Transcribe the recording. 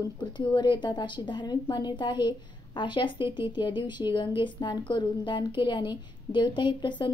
पृथ्वीवर येतात अशी धार्मिक मान्यता आहे. अशा स्थितीत या दिवशी गंगेत स्नान करून दान केल्याने देवताही प्रसन्न.